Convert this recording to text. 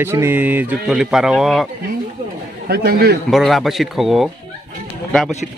Chini Juktoli para o borok rubber sheet khogo. Rubber sheet.